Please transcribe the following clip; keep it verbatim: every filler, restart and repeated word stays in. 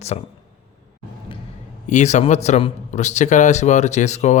ఈ సంవత్సరం వృశ్చిక రాశి వారు చేసుకో.